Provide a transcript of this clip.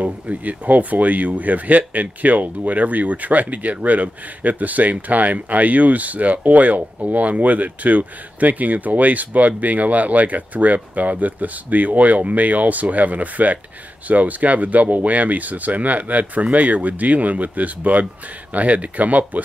Hopefully you have hit and killed whatever you were trying to get rid of at the same time. I use oil along with it too, thinking that the Lacebug being a lot like a thrip, that the oil may also have an effect. So it's kind of a double whammy since I'm not that familiar with dealing with this bug. I had to come up with